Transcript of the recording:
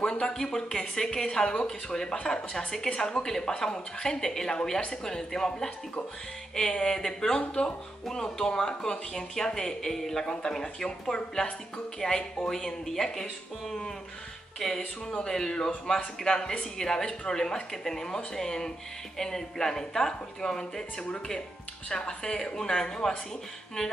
Cuento aquí porque sé que es algo que suele pasar, o sea, sé que es algo que le pasa a mucha gente, el agobiarse con el tema plástico. De pronto uno toma conciencia de la contaminación por plástico que hay hoy en día, que es uno de los más grandes y graves problemas que tenemos en el planeta. Últimamente, seguro que, o sea, hace un año o así, no era